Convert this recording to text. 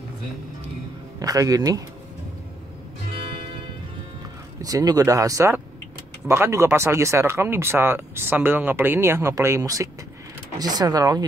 Ya, kayak gini. Di sini juga ada hazard. Bahkan juga pas lagi saya rekam nih bisa sambil ngeplay ini ya, ngeplay musik. Di sini central.